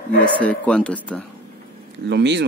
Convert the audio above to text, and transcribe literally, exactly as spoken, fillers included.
¿Y ese cuánto está? Lo mismo.